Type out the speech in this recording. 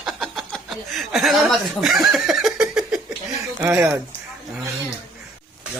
Salamat. Ayan.